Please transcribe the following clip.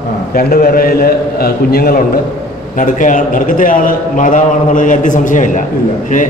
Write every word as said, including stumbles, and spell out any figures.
രണ്ടുപേരെ കുഞ്ഞുങ്ങളുണ്ട്. നടുക്ക നടുക്കത്തെ ആള് മാതാവാണെന്നുള്ള കാര്യത്തിൽ സംശയമില്ല. പക്ഷേ.